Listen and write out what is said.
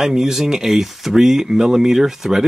I'm using a 3mm threaded